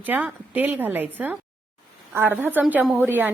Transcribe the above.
तेल घालायचं, अर्धा चमचा मोहरी.